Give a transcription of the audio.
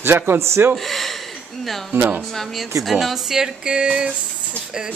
Já aconteceu? Não, Não. Que bom. Normalmente, A não ser que